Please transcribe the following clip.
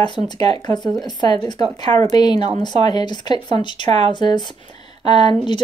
Best one to get because, as I said, it's got carabiner on the side here, it just clips onto your trousers, and you